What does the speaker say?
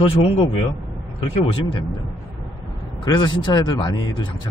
더 좋은 거고요. 그렇게 보시면 됩니다. 그래서 신차애들 많이들 장착.